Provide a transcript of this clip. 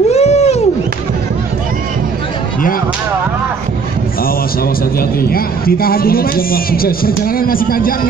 Ya. Awas, awas, hati-hati. Ya, ditahan dulu, Mas. Sukses. Perjalanan masih panjang.